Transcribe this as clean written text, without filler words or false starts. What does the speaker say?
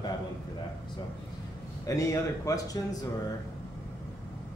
Bad one for that. So, any other questions or?